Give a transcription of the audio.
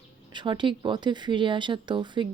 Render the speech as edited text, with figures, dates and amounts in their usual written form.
সঠিক পথে ফিরে আসার তৌফিক।